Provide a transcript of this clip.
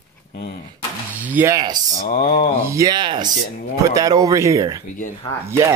Yes. Oh. Yes. Getting warm. Put that over here. We getting hot. Yes.